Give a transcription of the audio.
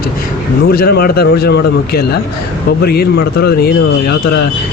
100 ಜನ ಮಾಡ್ತಾರೆ, 100 ಜನ ಮಾಡೋದು ಮುಖ್ಯ ಅಲ್ಲ. ಒಬ್ಬರು ಏನು ಮಾಡ್ತಾರೋ ಅದನ್ನ ಏನು ಯಾವ ಥರ.